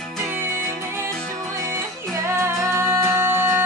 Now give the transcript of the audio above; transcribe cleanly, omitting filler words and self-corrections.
Finished with you.